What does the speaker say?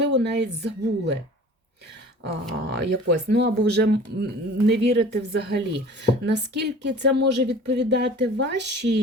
Навіть забули якось, ну або вже не вірите взагалі. Наскільки це може відповідати вашій